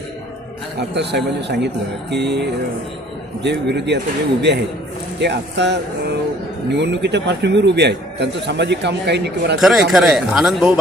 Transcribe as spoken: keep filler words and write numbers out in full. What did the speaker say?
आता साहेबांनी सांगितलं की अ, जे विरोधी आता जे उभे आहेत ते आत्ता अ, निवडणुकीच्या पार्श्वभूमीवर उभे आहेत, त्यांचं सामाजिक काम काही नाही किंवा राजकीय काम काही खरंय खरंय नाही. आनंद भाऊ.